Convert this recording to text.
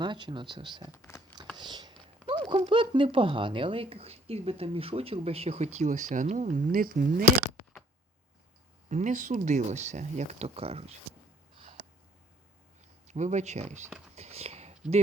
Позначено це все. Ну, комплект непоганий, але якийсь би там мішочок би ще хотілося, ну, не судилося, як то кажуть. Вибачаюся.